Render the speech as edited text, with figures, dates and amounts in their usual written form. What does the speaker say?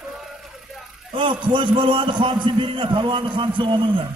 O Quvonch polvonni qamchisini beringlar, polvonni qamchisini olmanglar.